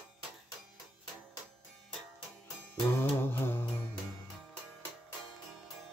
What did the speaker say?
Valhalla.